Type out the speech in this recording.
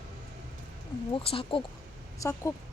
ಹೋಗಿ ಸಾಕೋಗು, ಸಾಕೋಗು.